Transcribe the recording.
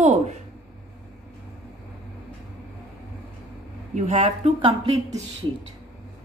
4. You have to complete this sheet.